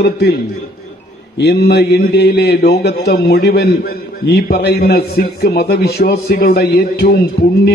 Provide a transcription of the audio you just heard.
ഇന്ന് ഇന്ത്യയിലെ ലോകത്തെ മുഴുവൻ ഈ പറയുന്ന സിഖ് മതവിശ്വാസികളുടെ ഏറ്റവും പുണ്യ